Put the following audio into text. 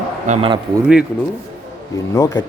మన పూర్వీకులు ఎన్నో.